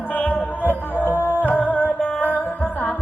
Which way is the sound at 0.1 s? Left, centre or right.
Left.